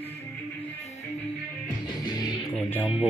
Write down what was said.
Ko jambu.